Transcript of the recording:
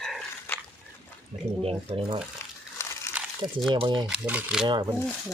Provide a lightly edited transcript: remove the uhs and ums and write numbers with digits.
มาที่นี่แดงตัวน้อยๆ จักสิแย่บ่แย่ เดี๋ยวมันกินน้อยๆ เพิ่น